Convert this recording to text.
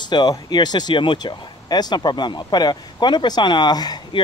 Ejercicio mucho, es no problema. Pero cuando persona.